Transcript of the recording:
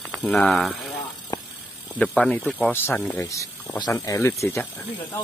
Nah, depan itu kosan guys, kosan elit sih, Cak.